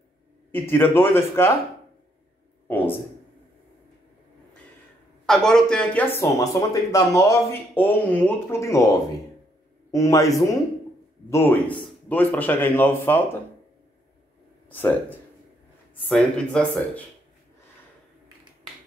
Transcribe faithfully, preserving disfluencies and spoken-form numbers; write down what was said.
E tira dois, vai ficar onze. Agora eu tenho aqui a soma. A soma tem que dar nove ou um múltiplo de nove. um mais um, dois. dois para chegar em nove falta sete. cento e dezessete.